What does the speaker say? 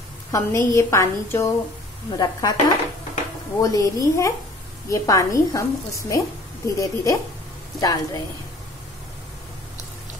हमने ये पानी जो रखा था वो ले ली है। ये पानी हम उसमें धीरे धीरे डाल रहे हैं।